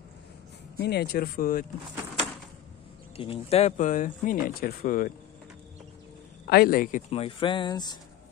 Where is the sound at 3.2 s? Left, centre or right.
Left.